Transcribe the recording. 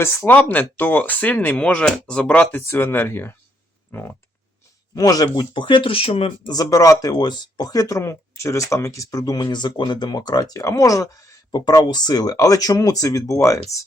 Слабне, то сильний може забрати цю енергію. От. Може бути по хитрощами забирати, ось, по-хитрому, через там якісь придумані закони демократії, а може по праву сили. Але чому це відбувається?